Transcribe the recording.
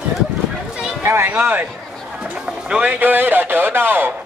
Các bạn ơi, chú ý, chú ý, đội trưởng đâu?